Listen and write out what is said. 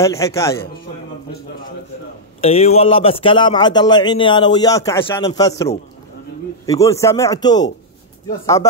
الحكاية. اي والله، بس كلام عاد الله يعيني أنا وياك عشان نفسره. يقول سمعت أبا.